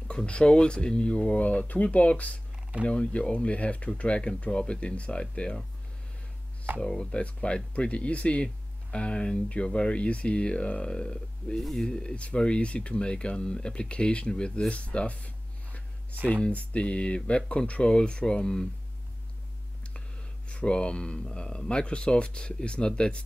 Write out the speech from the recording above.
controls in your toolbox, and you only have to drag and drop it inside there. So that's quite pretty easy, and you're very easy. It's very easy to make an application with this stuff, since the WebControl from Microsoft is not that